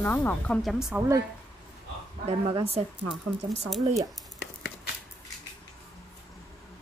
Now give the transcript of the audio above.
Nó ngọn 0.6 ly. Để mời anh xem, ngọn 0.6 ly ạ.